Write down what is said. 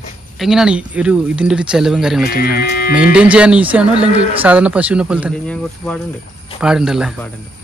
എങ്ങനെയാണ് ഈ ഒരു ഇതിന്റെ ഒരു ചെലവും കാര്യങ്ങളൊക്കെ എങ്ങനെയാണ്? മെയിൻറ്റെയിൻ ചെയ്യാൻ ഈസിയാണോ അല്ലെങ്കിൽ സാധാരണ പശുവിനെ പോലെ തന്നെ? ഞാൻ കുറച്ച് പാടുണ്ട്. പാടുണ്ടല്ലേ? പാടുണ്ട്.